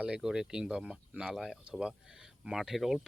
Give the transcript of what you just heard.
খালে করে কিংবা নালায় অথবা মাঠের অল্প।